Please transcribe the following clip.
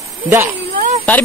Ndak. Tadi.